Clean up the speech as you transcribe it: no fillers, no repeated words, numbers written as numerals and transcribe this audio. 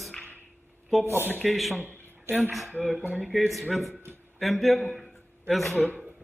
Top application and communicates with MDEV as